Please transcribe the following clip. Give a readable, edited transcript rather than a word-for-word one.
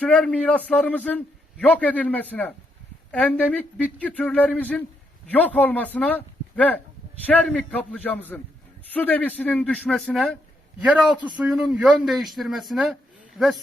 Kültürel miraslarımızın yok edilmesine, endemik bitki türlerimizin yok olmasına ve Çermik kaplıcamızın su debisinin düşmesine, yeraltı suyunun yön değiştirmesine ve